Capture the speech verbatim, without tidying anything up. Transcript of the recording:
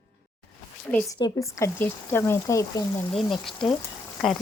Vegetables cut చేయడం అయితే అయిపోయిందండి. Next curry.